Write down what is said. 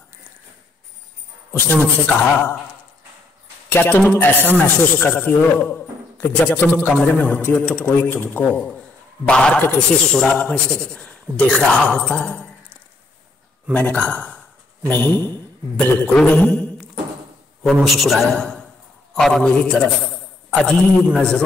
उसने मुझसे कहा, क्या तुम ऐसा महसूस करती हो कि जब तुम कमरे में होती हो तो कोई तुमको बाहर के किसी सुराख में से देख रहा होता है? मैंने कहा, नहीं, बिल्कुल नहीं। वो मुस्कुराया और मेरी तरफ अजीब नजरों।